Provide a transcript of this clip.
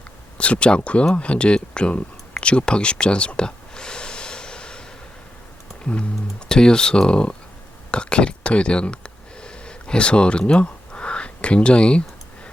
스럽지 않고요. 현재 좀 취급하기 쉽지 않습니다. 자, 이어서 각 캐릭터에 대한 해설은요, 굉장히